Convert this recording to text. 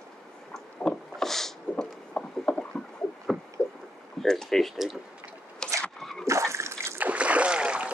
There's a fish, dude.